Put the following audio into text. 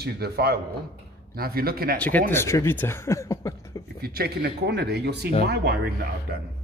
To the firewall. Now, if you look in that Check out corner, distributor. If you check in the corner there, you'll see my wiring that I've done.